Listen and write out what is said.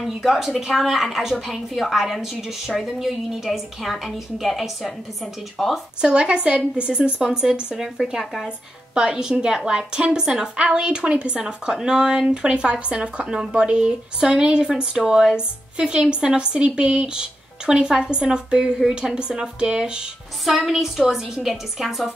You go up to the counter and as you're paying for your items, you just show them your UNiDAYS account and you can get a certain percentage off. So like I said, this isn't sponsored, so don't freak out guys, but you can get like 10% off Alley, 20% off Cotton On, 25% off Cotton On Body, so many different stores, 15% off City Beach, 25% off Boohoo, 10% off Dish. So many stores that you can get discounts off.